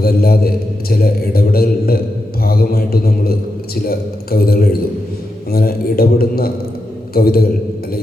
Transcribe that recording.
അതല്ലാതെ ചില ഇടപെടലുകളുടെ ഭാഗമായിട്ട് നമ്മൾ ചില കവിതകളെഴുതും. അങ്ങനെ ഇടപെടുന്ന കവിതകൾ.